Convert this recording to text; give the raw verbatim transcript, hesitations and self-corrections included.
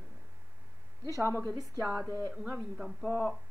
Diciamo che rischiate una vita un po'